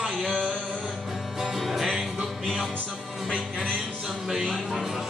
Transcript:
And cook me up some bacon and some beans.